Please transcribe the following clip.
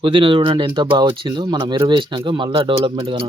పుదీనా చూడండి ఎంత బాగా వచ్చిందో. మనం ఎరువు వేసినాక మళ్ళీ డెవలప్మెంట్.